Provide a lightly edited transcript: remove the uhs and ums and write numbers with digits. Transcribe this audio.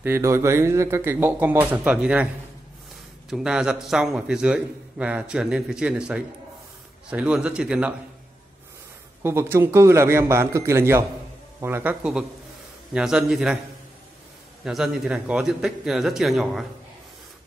Thì đối với các cái bộ combo sản phẩm như thế này, chúng ta giặt xong ở phía dưới và chuyển lên phía trên để sấy, sấy luôn rất chi tiện lợi. Khu vực chung cư là bên em bán cực kỳ là nhiều, hoặc là các khu vực nhà dân như thế này, nhà dân như thế này có diện tích rất chi là nhỏ.